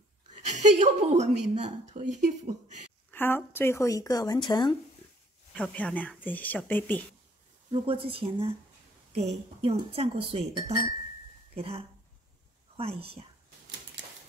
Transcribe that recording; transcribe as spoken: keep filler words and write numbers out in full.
又不文明了，脱衣服。好，最后一个完成，漂不漂亮？这些小 baby。入锅之前呢，给用蘸过水的刀给它画一下。